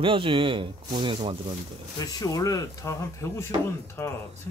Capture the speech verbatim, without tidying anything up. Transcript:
그래야지. 그 고생해서 만들었는데. 씨 원래 다 한 백오십은 다.